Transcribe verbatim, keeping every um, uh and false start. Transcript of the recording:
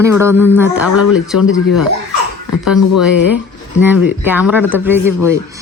ഇവിടെ വന്ന് നിന്ന് അവളെ വിളിച്ചോണ്ടിരിക്കുക. അപ്പൊ അങ്ങ് പോയേ, ഞാൻ ക്യാമറ എടുത്തപ്പോഴേക്ക് പോയി.